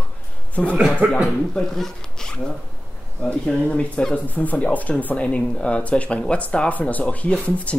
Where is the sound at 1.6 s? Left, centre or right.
Centre.